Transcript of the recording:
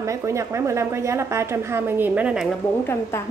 Máy của Nhật, máy 15 có giá là 320.000, máy này nặng là 480.